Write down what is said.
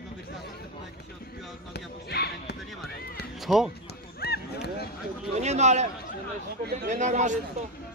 Co? No nie no, ale jednak masz.